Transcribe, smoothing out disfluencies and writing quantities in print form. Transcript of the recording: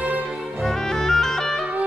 (no speech)